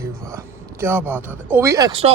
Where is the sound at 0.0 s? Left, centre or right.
Centre.